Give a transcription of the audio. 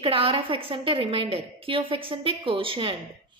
ఇక్కడ are of X అంటే reminder, queue of X అంటే కోషంట్.